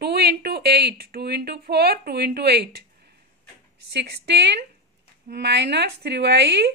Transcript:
2 into 8, 2 into 4, 2 into 8, 16 minus 3y.